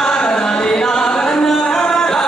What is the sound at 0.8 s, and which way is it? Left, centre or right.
Singing, left.